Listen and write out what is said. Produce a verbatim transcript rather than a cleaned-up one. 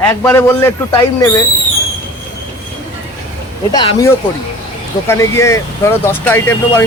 একবারে বললে একটু টাইম নেবে। এটা আমিও করি, দোকানে গিয়ে ধরো দশটা আইটেম নেবো, আমি।